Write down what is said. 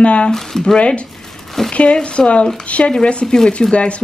Bread. Okay, so I'll share the recipe with you guys.